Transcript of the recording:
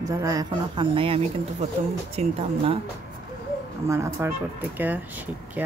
যারা এখনও খান নাই, আমি কিন্তু প্রথম চিনতাম না, আমার আফার ঘর থেকে শিখিয়া।